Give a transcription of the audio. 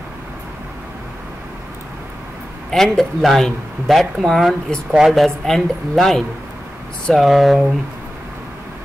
End line. That command is called as end line. So